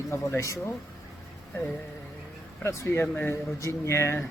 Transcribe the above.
Nowolesiu. Pracujemy rodzinnie.